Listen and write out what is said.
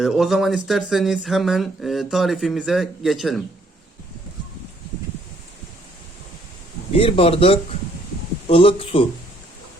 O zaman isterseniz hemen tarifimize geçelim. Bir bardak ılık su.